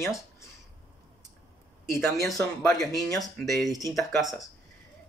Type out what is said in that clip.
Y también son varios niños de distintas casas.